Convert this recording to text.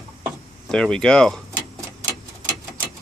There we go.